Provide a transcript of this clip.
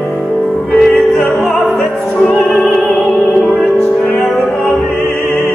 With the love that's true eternally.